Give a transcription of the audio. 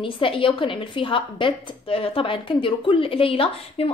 النسائية وكنعمل فيها بث، طبعا كنديروا كل ليلة.